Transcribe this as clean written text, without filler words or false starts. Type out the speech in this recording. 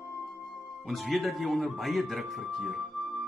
Ons weet dat jy onder baie druk verkeer.